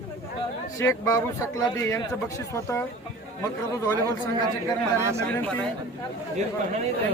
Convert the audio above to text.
शेख बाबू सकलादी यांचं बक्षीस होतं. मकरध्वज व्हॉलीबॉल संघाचे कर्णधार यांना विनंती.